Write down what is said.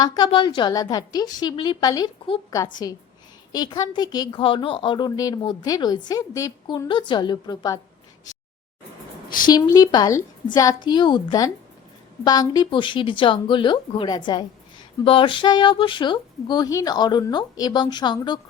বাঁকাবল জলাধারটি সিমলিপালের খুব কাছে। এখান থেকে ঘন অরণ্যের মধ্যে রয়েছে দেবকুণ্ড জলপ্রপাত। সিমলিপাল জাতীয় উদ্যান, বাংরিপোষির জঙ্গলও ঘোরা যায়। বর্ষায় অবশ্য গহীন অরণ্য এবং সংরক্ষণ।